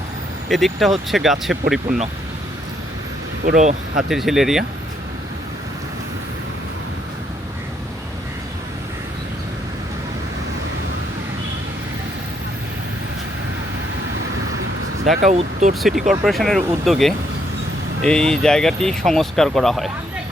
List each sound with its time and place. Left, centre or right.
0.4 s speech: centre
3.4 s speech: right
3.9 s speech: centre
15.1 s speech: right
15.8 s speech: centre